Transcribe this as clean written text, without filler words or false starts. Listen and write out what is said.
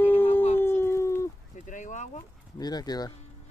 Agua? ¿Te traigo agua? Mira que va.